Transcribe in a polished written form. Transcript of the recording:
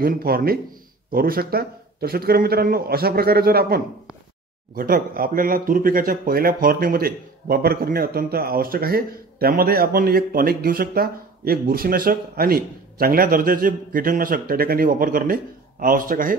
घेऊन फवारणी करू शकता. तर शेतकरी मित्रांनो, अशा प्रकारे जर आपण घटक आपल्याला तूर पिकाच्या पहिल्या फवारणीमध्ये वापर करणे अत्यंत आवश्यक आहे. त्यामध्ये आपण एक टॉनिक घेऊ शकता, एक बुरशीनाशक आणि चांगल्या दर्जाचे कीटकनाशक त्या ठिकाणी वापर करणे आवश्यक आहे.